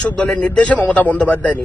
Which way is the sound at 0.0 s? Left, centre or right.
Centre.